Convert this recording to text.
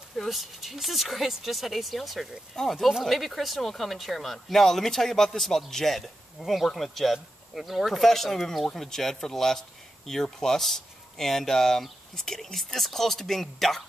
It was Jesus Christ, just had ACL surgery. Oh, I didn't know that. Maybe Kristen will come and cheer him on. Now, let me tell you about this about Jed. We've been working with Jed. We've been working Professionally, we've been working with Jed for the last year plus, and he's this close to being Dr.